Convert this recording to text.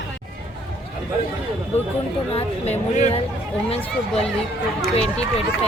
Baikunthanath Memorial Women's Football League 2025।